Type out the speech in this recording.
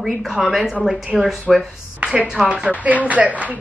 Read comments on like Taylor Swift's TikToks or things that people